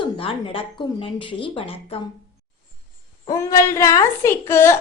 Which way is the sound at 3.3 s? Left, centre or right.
Centre.